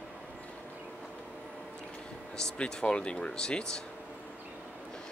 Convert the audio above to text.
Has split folding rear seats.